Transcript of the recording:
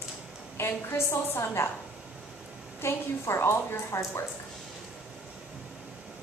And Crystal Sandau. Thank you for all of your hard work.